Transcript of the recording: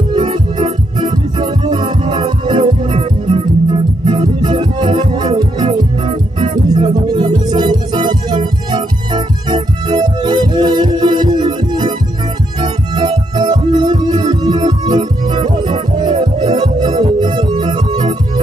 La familia Mesa.